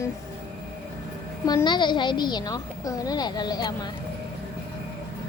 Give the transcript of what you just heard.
มันน่าจะใช้ดีอะเนาะ เออ นั่นแหละเราเลยเอามา